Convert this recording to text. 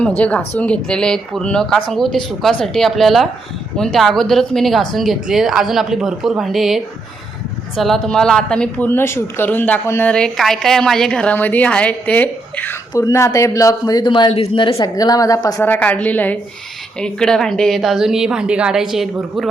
म्हणजे घासून घेतलेले आहेत पूर्ण. का सांगू, ते सुखासाठी आपल्याला, म्हणून ते अगोदरच मी घासून घेतले. अजून आपली भरपूर भांडे आहेत. चला, तुम्हाला आता मी पूर्ण शूट करून दाखवणार आहे काय काय माझ्या घरामध्ये आहे ते पूर्ण. आता हे ब्लॉगमध्ये तुम्हाला दिसणार आहे. सगळा माझा पसारा काढलेला आहे. इकडं भांडे आहेत, अजूनही भांडी काढायची आहेत भरपूर.